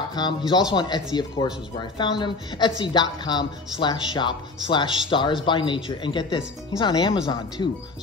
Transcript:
He's also on Etsy, of course, is where I found him. etsy.com/shop/starsbynature. And get this, he's on Amazon too.